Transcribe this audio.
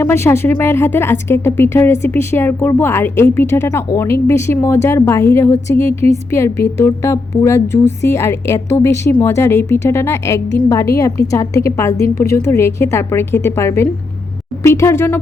আমার শাশুড়ি মায়ের হাতের আজকে একটা পিঠার রেসিপি শেয়ার করব। আর এই পিঠাটা না অনেক বেশি মজার, বাহিরে হচ্ছে গিয়ে ক্রিস্পি আর ভেতরটা পুরা জুসি আর এত বেশি মজার। এই পিঠাটা না একদিন বানিয়ে আপনি 4 থেকে 5 দিন পর্যন্ত রেখে তারপরে খেতে পারবেন। পিঠার জন্য।